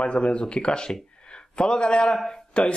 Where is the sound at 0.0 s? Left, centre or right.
Left.